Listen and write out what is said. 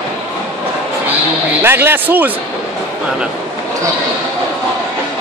Meg lesz, húz! Már nem.